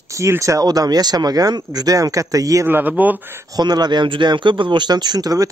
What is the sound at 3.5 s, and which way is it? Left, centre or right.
Speech, right.